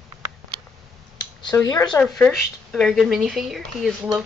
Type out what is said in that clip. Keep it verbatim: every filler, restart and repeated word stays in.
So here's our first very good minifigure. He is low.